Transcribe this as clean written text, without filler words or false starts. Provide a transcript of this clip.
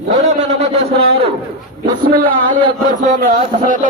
మూడో నమోదు చేస్తున్నారు బిస్మిల్లా అలీ అక్బర్ స్వామి ఆశీస్సులతో.